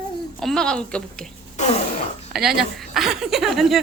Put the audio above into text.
엄마가 웃겨볼게. 아니야, 아니야. 아니야, 아니야.